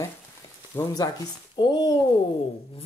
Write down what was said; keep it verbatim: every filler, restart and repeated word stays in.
Vamos aqui. Oh!